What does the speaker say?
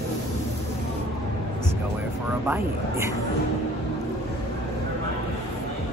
Let's go in for a bite.